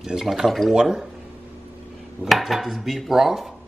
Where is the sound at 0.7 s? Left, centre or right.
Centre.